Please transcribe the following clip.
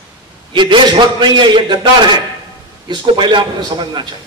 ये देशभक्त नहीं है, ये गद्दार है। इसको पहले आपने समझना चाहिए।